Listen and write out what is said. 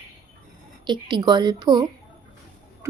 একটি গল্প।